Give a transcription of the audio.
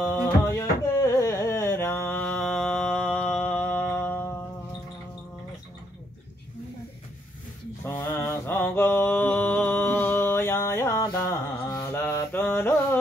ཡོད་པའི་རང་། སོང་སོང་གོ་ཡང་ཡང་དང་ལ་དོན་ལོ།